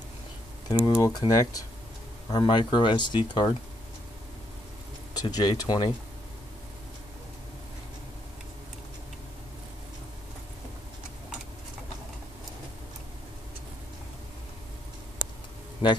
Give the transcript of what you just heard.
Then we will connect our micro SD card to J20. Next,